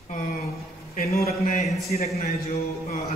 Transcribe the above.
NO रखना है, NC रखना है, जो।